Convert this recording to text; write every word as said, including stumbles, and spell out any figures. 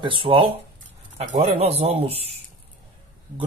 Pessoal, agora nós vamos